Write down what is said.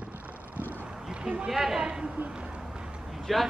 You can get it. You just